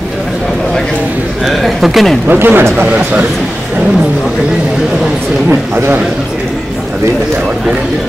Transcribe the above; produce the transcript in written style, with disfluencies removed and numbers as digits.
ఓకేనండి. Okay madam. అదేంటి award పేరేంటి?